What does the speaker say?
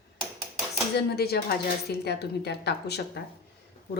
सीझनमध्ये ज्या भाज्या असतील त्या तुम्ही त्यात टाकू शकता.